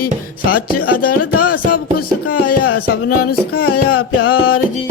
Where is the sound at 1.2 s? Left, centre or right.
Left.